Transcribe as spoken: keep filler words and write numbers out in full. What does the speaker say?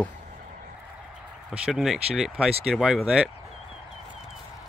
I shouldn't actually let Pace get away with that.